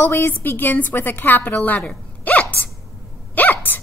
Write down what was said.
Always begins with a capital letter. It. It.